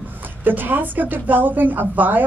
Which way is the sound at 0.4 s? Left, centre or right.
Right.